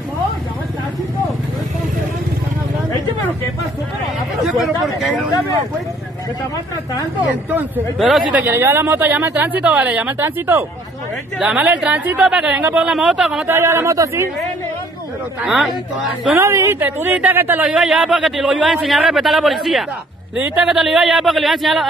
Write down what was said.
No, llama al tránsito. Eche, pero ¿qué pasó? Pero ¿por qué no iba, pues? Me estaba tratando. Y entonces. Pero si te quieres llevar la moto, llama al tránsito, vale, llama al tránsito. Llámale al tránsito para que venga por la moto. ¿Cómo te va a llevar la moto así? ¿Ah? Tú no dijiste, tú dijiste que te lo iba a llevar porque te lo iba a enseñar a respetar a la policía. Dijiste que te lo iba a llevar porque le iba a enseñar.